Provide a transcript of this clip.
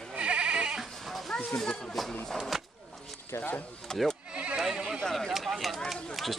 He's gonna go for the big leap. Catch that? Yep. Just